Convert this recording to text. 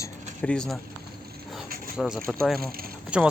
Різна. Зараз запитаємо. По чому у вас